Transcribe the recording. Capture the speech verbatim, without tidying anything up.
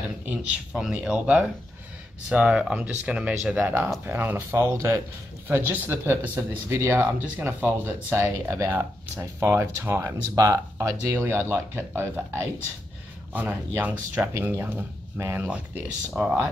An inch from the elbow. So I'm just gonna measure that up and I'm gonna fold it. For just the purpose of this video, I'm just gonna fold it, say about, say five times, but ideally I'd like it over eight on a young, strapping young man like this, all right?